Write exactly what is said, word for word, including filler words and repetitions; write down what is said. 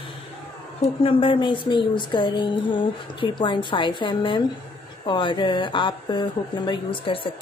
Hook number मैं इसमें use कर रही हूँ three point five M M और आप hook number use कर सकते।